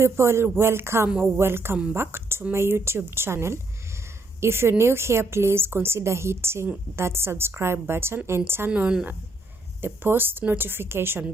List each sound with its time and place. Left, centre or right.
0.0 s a woman's voice: right